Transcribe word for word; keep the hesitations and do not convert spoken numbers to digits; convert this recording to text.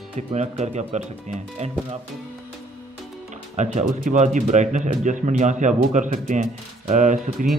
से कनेक्ट करके आप कर सकते हैं। एंड में आपको अच्छा, उसके बाद ये ब्राइटनेस एडजस्टमेंट यहाँ से आप वो कर सकते हैं। स्क्रीन।